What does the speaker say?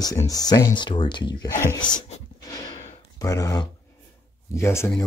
This insane story to you guys. But you guys let me know.